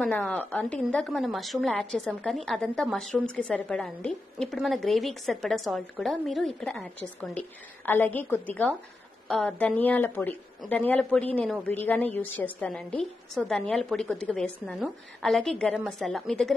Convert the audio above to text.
అంటే ఇందాక మనం మష్రూమ్లో యాడ్ చేసాం కానీ అదంతా మష్రూమ్స్కి సరిపడా అండి. ఇప్పుడు మన గ్రేవీకి సరిపడా సాల్ట్ కూడా మీరు ఇక్కడ యాడ్ చేసుకోండి. అలాగే కొద్దిగా ధనియాల పొడి నేను విడిగానే యూస్ చేస్తానండి. సో ధనియాల పొడి కొద్దిగా వేస్తున్నాను. అలాగే గరం మసాలా, మీ దగ్గర